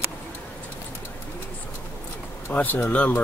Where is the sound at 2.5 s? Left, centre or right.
Left.